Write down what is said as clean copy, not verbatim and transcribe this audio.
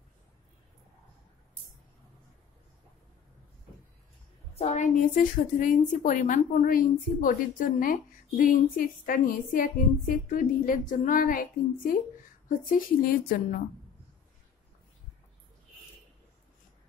চড়াই নিয়েছি 17 ইঞ্চি পরিমাণ, 15 ইঞ্চি বডির জন্য 2 ইঞ্চি এক্সট্রা নিয়েছি, 1 ইঞ্চি একটু ঢিলের জন্য আর 1 ইঞ্চি হচ্ছে শিলির জন্য।